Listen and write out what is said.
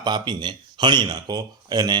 પાપીને હણી નાખો, એને.